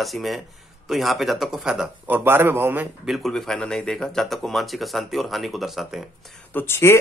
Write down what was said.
राशि में है तो यहाँ पे जातक को फायदा, और 12वें भाव में बिल्कुल भी फायदा नहीं देगा, जातक को मानसिक अशांति और हानि को दर्शाते हैं। तो 6